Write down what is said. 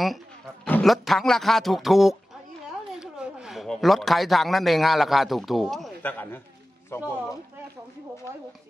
รถถังราคาถูกๆ รถขายถังนั่นเองฮะราคาถูก จักอันนะสองพวง 2 8 2 16 160